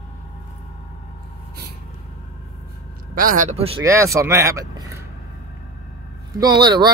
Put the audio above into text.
About had to push the gas on that, but I'm going to let it run.